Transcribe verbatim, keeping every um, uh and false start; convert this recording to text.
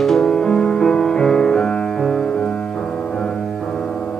(no speech)